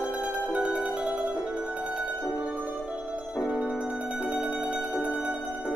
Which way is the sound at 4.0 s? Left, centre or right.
Right.